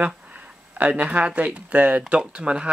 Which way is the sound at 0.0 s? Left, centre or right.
Right.